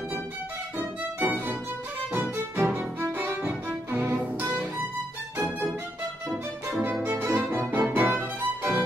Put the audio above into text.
(no speech)